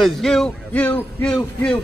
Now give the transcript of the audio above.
You, you, you, you.